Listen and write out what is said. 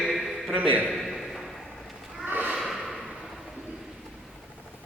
Примирення.